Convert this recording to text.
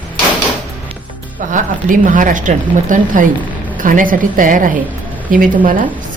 पहा, आपली महाराष्ट्रीयन मटण थाळी खाण्यासाठी तयार आहे. ही मी तुम्हाला.